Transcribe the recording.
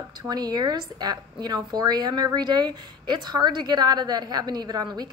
20 years at 4 a.m. every day, it's hard to get out of that habit even on the weekend.